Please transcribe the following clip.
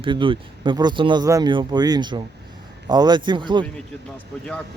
Підуть. Ми просто назвемо його по-іншому. Але цим хлопцям. Ви прийміть від нас подяку.